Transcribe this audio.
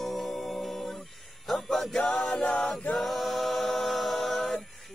Ang pag-alagad.